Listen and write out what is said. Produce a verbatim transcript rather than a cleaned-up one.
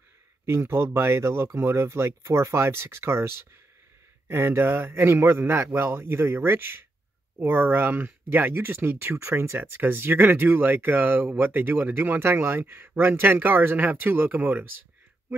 being pulled by the locomotive, like four, five, six cars. And uh, any more than that, well, either you're rich or, um, yeah, you just need two train sets, because you're going to do like uh, what they do on the Deux Montagnes line, run ten cars and have two locomotives.